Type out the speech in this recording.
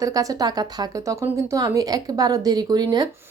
কাছে টাকা থাকে তখন কিন্তু আমি একবারও দেরি করি না।